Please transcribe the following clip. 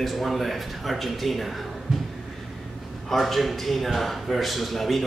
There's one left, Argentina. Argentina versus La Vino.